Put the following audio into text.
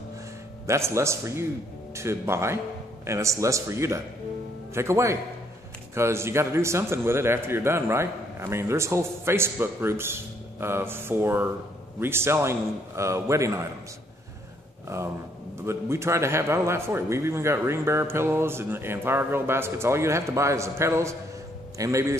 That's less for you to buy, and it's less for you to take away, because you got to do something with it after you're done, right? I mean, there's whole Facebook groups for reselling wedding items. But we try to have all that for you. We've even got ring bearer pillows and flower girl baskets. All you have to buy is the petals and maybe